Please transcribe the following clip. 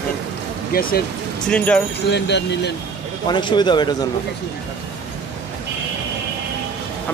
গ্যাসের সিলিন্ডার নিলেন, অনেক সুবিধা হবে এটার জন্য।